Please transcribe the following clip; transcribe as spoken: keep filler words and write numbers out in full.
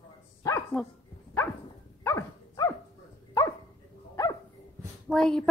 Well, why are you